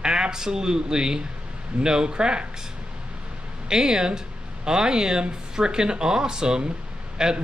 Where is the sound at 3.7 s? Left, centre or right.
Right.